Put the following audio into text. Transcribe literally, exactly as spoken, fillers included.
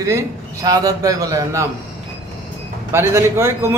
শাহাদাত ভাই বলে নাম, বাড়ি জানি কই?